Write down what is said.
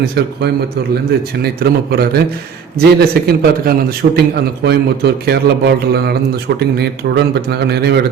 Sir கோயம்புத்தூர்லேருந்து சென்னை திரும்ப போகிறாரு. ஜெயிலர் செகண்ட் பார்ட்டுக்கான அந்த ஷூட்டிங் அந்த கோயம்புத்தூர் கேரளா பார்டரில் நடந்த ஷூட்டிங் நேற்றுடன் பார்த்தீங்கன்னா.